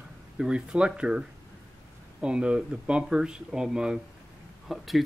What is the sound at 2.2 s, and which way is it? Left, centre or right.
Speech, centre.